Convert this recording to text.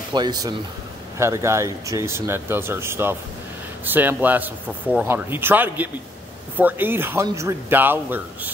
Place and had a guy, Jason, that does our stuff, sandblast him for $400. He tried to get me for $800.